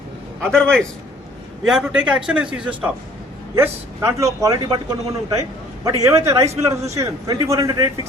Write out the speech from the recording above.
Otherwise we have to take action and seize the stock. Yes, దాంట్లో quality బట్టి కొన్ని కొన్ని ఉంటాయి. బట్ ఏవైతే rice miller association 2400 rate fix.